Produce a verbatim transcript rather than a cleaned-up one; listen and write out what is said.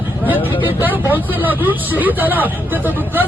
एक cricketer bouncer लागून शहीद झाला, त्याचं दुःख.